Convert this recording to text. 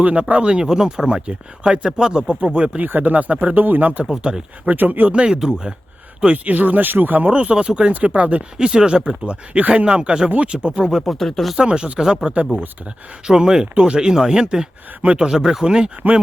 Були направлені в одному форматі. Хай це падло попробує приїхати до нас на передову і нам це повторить. Причому і одне, і друге. Тобто і журнашлюха Морозова з "Української правди", і Сережа Притула. І хай нам, каже, в очі попробує повторити те ж саме, що сказав про тебе Оскара. Що ми теж іноагенти, ми теж брехуни, ми.